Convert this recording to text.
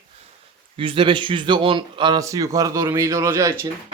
%5 %10 arası yukarı doğru meyilli olacağı için.